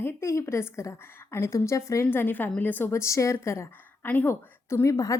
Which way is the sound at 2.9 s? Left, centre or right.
Left.